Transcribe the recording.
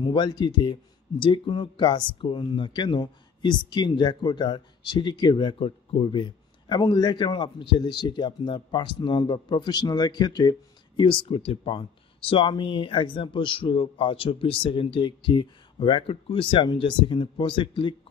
মোবাইলটিতে যে কোনো কাজ করুন না কেন স্ক্রিন রেকর্ডার সেটিকে রেকর্ড করবে এবং লেটার আপনি চাইলে সেটি আপনার পার্সোনাল বা প্রফেশনালের ক্ষেত্রে ইউজ করতে পারেন। সো আমি এক্সাম্পল স্বরূপ 24 সেকেন্ডে একটি রেকর্ড করেছি। আমি জাস্ট এখানে পজে ক্লিক।